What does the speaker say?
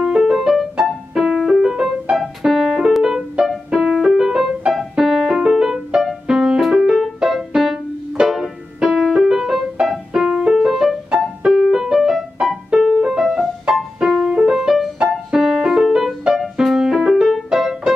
(no speech)